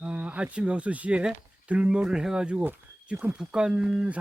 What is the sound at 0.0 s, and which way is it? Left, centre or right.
Speech, right.